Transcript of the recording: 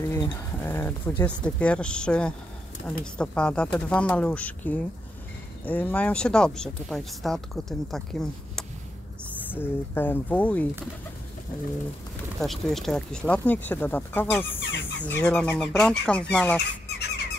21 listopada. Te dwa maluszki mają się dobrze tutaj w statku, tym takim z PMW i też tu jeszcze jakiś lotnik się dodatkowo z zieloną obrączką znalazł.